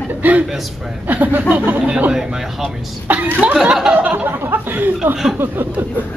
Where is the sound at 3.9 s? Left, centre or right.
Right.